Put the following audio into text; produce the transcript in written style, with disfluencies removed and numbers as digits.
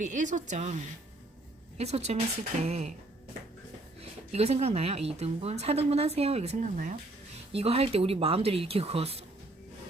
1소점 했을 때 이거 생각나요? 2등분, 4등분 하세요. 이거 생각나요? 이거 할 때 우리 마음대로 이렇게 그었어.